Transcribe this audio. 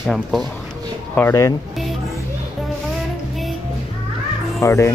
Yan po. Harden. Harden.